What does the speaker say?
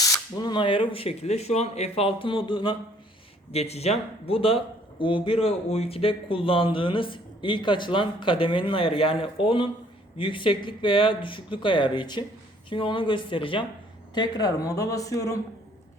Bunun ayarı bu şekilde. Şu an F6 moduna geçeceğim. Bu da U1 ve U2'de kullandığınız ilk açılan kademenin ayarı. Yani onun yükseklik veya düşüklük ayarı için. Şimdi onu göstereceğim. Tekrar moda basıyorum.